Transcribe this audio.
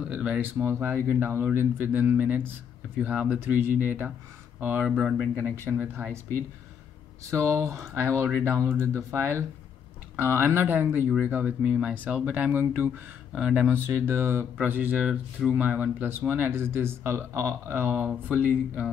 A very small file. You can download it within minutes if you have the 3G data or broadband connection with high speed. So I have already downloaded the file. I'm not having the Yureka with me myself, but I'm going to demonstrate the procedure through my OnePlus One, as it is fully